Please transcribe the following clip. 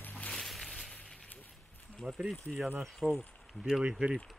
Смотрите, я нашел белый гриб.